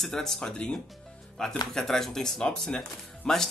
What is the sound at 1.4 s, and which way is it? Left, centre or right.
Speech, centre.